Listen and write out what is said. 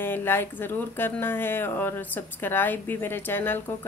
Like ज़रूर करना है और सब्सक्राइब भी मेरे चैनल को।